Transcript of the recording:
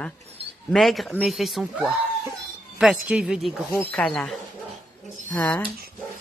Maigre, mais il fait son poids. Parce qu'il veut des gros câlins. Hein?